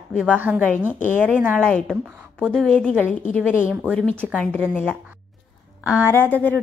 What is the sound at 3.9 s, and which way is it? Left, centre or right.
Speech, centre.